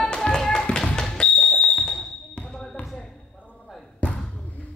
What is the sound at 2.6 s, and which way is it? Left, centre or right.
Basketball bounce, centre.